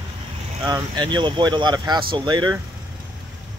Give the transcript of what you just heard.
And you'll avoid a lot of hassle later.